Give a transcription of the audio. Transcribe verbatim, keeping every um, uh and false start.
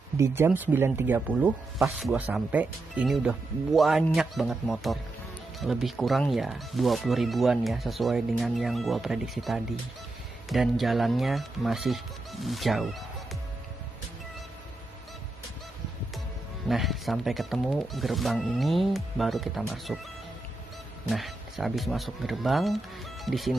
Di jam sembilan tiga puluh pas gua sampai, ini udah banyak banget motor. Lebih kurang ya dua puluh ribuan ya, sesuai dengan yang gua prediksi tadi. Dan jalannya masih jauh. Nah, sampai ketemu gerbang ini baru kita masuk. Nah, sehabis masuk gerbang, di sini